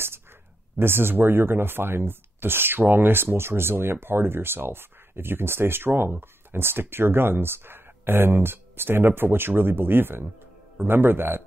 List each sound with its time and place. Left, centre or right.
0.7 s speech: right